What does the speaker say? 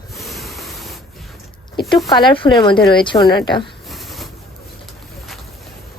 একটু কালারফুলের মধ্যে রয়েছে ওড়নাটা।